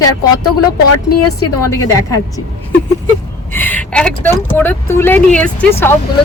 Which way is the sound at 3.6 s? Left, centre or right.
Centre.